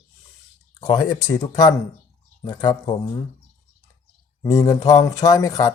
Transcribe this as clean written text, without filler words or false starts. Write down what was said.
ขอให้ FC ทุกท่าน นะครับผม มีเงินทองใช้ไม่ขาด